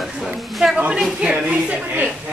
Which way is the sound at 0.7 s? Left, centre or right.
Right.